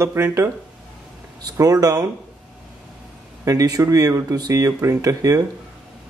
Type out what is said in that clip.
The printer, scroll down and you should be able to see your printer here.